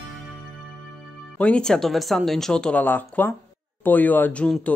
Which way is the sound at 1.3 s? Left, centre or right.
Left.